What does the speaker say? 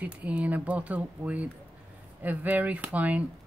It in a bottle with a very fine